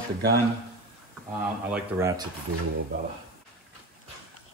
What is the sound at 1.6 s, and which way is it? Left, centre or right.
Speech, centre.